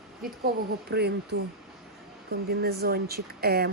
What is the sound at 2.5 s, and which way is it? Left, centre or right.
Speech, right.